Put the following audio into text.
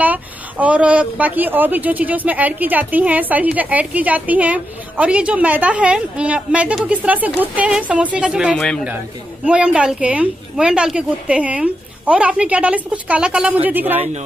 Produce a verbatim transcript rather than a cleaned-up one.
और बाकी और भी जो चीजें उसमें ऐड की जाती हैं, सारी चीजें ऐड की जाती हैं। और ये जो मैदा है, मैदे को किस तरह से गूंथते हैं समोसे का? जो मोयम डाल के, मोयम डाल के मोयम डाल के गूंथते हैं। और आपने क्या डाला इसमें? कुछ काला काला मुझे दिख रहा है।